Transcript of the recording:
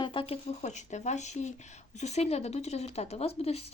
Так, як ви хочете. Ваші зусилля дадуть результат. У вас буде.